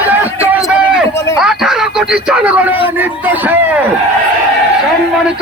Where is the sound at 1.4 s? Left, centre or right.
Centre.